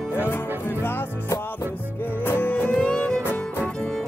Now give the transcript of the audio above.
Ja, und ich weiß nicht, wann es geht.